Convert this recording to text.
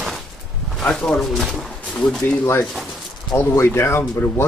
I thought it would be like all the way down, but it wasn't.